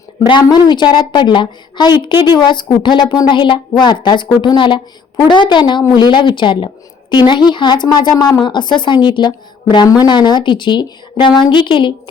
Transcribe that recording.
ब्राह्मण विचारात पडला, हा इतके दिवस कुठं लपून राहिला व आत्ताच कुठून आला? पुढं त्यानं मुलीला विचारलं. तिनंही हाच माझा मामा असं सांगितलं. ब्राह्मणानं तिची रवानगी केली.